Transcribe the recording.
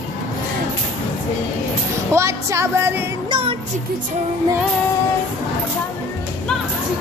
Watch out, but no.